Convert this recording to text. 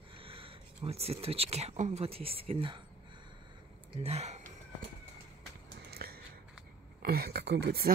Вот цветочки. О, вот есть видно. Да. Ой, какой будет запах.